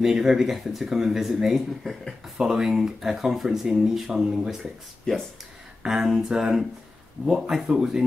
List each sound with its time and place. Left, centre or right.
0.0 s speech: centre
2.3 s speech: centre
5.1 s speech: centre
5.8 s a sound: centre
6.0 s speech: centre